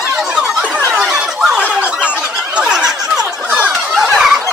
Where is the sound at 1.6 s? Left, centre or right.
Centre.